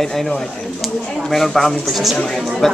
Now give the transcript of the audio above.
I know I can. Meron pa kaming pagsasamahan. But